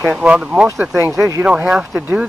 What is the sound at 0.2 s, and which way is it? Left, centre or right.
Speech, centre.